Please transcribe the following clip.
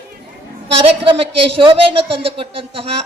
ಕಾರ್ಯಕ್ರಮಕ್ಕೆ ಶೋಭೆಯನ್ನು ತಂದುಕೊಟ್ಟಂತಹ.